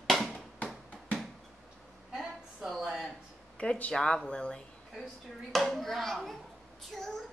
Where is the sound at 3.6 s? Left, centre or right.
Left.